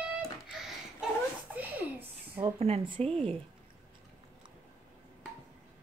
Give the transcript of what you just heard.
And what's this? Open and see.